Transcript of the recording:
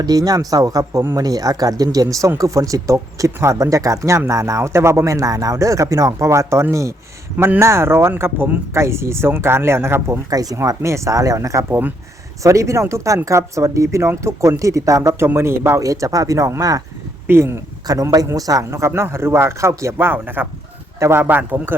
สดียามเช้าครับผมมื้อนี้อากาศเย็นๆส่งคือฝนสิตกคิดฮอดบรรยากาศยามหน้าหนาวแต่ว่าบ่แม่นหน้าหนาวเด้อครับพี่น้องเพราะว่าตอนนี้มันหน้าร้อนครับผมใกล้สิสงกรานต์แล้วนะครับผมใกล้สิฮอดเมษาแล้วนะครับผมสวัสดีพี่น้องทุกท่านครับสวัสดีพี่น้องทุกคนที่ติดตามรับชมมื้อนี้บ่าวเอจะพาพี่น้องมาปิ้งขนมใบหูช้างเนาะครับเนาะหรือว่าข้าวเกรียบว่าวนะครับแต่ว่าบ้านผม